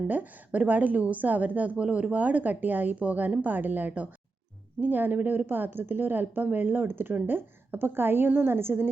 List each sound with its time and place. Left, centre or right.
0.1 s speech: right